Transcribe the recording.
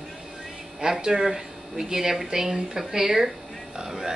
After we get everything prepared. All right.